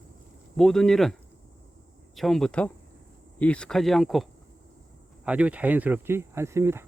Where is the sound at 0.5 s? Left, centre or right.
Centre.